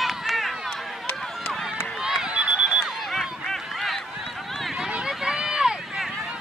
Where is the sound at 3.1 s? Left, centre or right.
Centre.